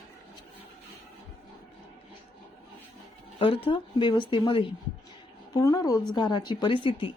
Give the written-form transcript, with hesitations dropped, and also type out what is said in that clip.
अर्थव्यवस्थेमध्ये पूर्ण रोजगाराची परिस्थिती.